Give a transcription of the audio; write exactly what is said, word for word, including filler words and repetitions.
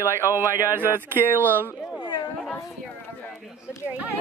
Like, oh my gosh, that's Caleb.